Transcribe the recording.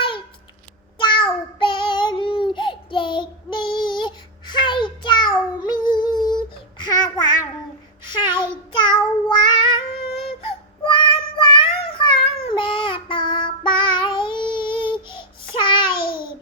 เจ้าเป็นเด็กดี ให้เจ้ามี พลัง ให้เจ้าหวัง ความหวังของแม่ต่อไป ใช่